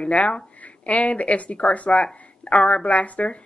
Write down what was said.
Down, and the SD card slot, IRBlaster.